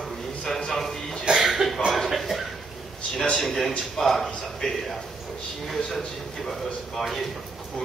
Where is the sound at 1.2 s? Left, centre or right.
Centre.